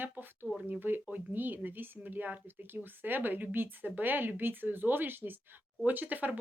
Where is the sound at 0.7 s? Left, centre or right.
Right.